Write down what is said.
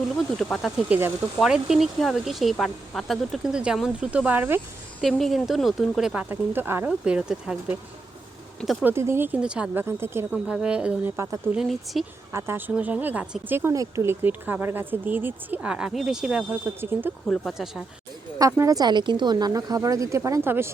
তুলবো, দুটো পাতা থেকে যাবে। তো পরের দিনই কী হবে কি, সেই পাতা দুটো কিন্তু যেমন দ্রুত বাড়বে, তেমনি কিন্তু নতুন করে পাতা কিন্তু আরও বেরোতে থাকবে। তো প্রতিদিনই কিন্তু ছাদ বাগান থেকে এরকমভাবে ধনে পাতা তুলে নিচ্ছি, আর তার সঙ্গে সঙ্গে গাছে যে কোনো একটু লিকুইড খাবার গাছে দিয়ে দিচ্ছি। আর আমি বেশি ব্যবহার করছি কিন্তু খোল পচা সার। আপনারা চাইলে কিন্তু অন্যান্য খাবারও দিতে পারেন, তবে।